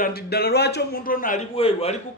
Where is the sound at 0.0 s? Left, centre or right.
Left.